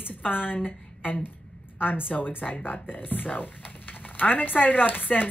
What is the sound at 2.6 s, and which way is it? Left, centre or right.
Speech, left.